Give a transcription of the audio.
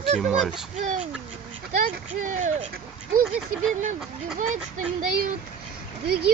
Мальчик. Так пузо себе набивает, что не дает другим.